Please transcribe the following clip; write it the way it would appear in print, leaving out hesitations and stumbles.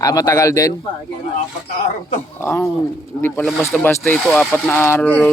Ah, matagal din? 4 na araw to. Ah, hindi pala basta-basta ito. 4 na araw.